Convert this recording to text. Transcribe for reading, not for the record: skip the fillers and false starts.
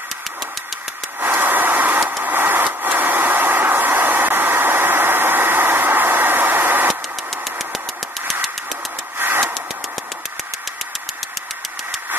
(no speech)